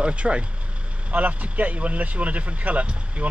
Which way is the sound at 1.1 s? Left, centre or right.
Right.